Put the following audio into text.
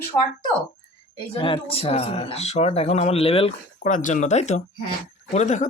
Short তো, এই জন্য একটু উঁচু উঁচু নিলাম। শর্ট এখন আমার লেভেল করার জন্য, তাই তো? হ্যাঁ। করে দেখো।